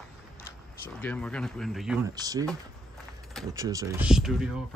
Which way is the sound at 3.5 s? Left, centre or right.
Centre.